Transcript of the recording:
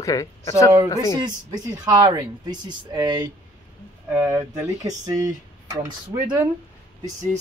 So this is herring. This is a delicacy from Sweden. This is